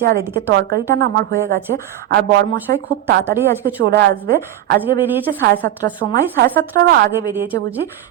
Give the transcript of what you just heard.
আর এদিকে তরকারিটা না আমার হয়ে গেছে। আর বরমশাই খুব তাড়াতাড়ি আজকে চলে আসবে। আজকে বেরিয়েছে 7:30টার সময়, 7:30টারও আগে বেরিয়েছে বুঝি।